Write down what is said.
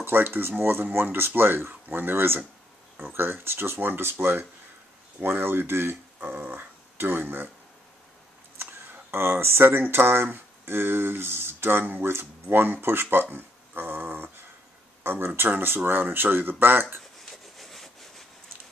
Like there's more than one display when there isn't. Okay, it's just one display, one LED doing that. Setting time is done with one push button. I'm going to turn this around and show you the back.